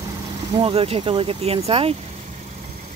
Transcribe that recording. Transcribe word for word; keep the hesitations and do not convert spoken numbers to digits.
We'll go take a look at the inside.